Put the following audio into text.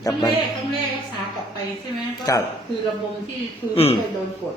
ครั้งแรกรักษากลับไปใช่ไหมก็ ครับ คือระบมที่คือ อืม เคยโดนกด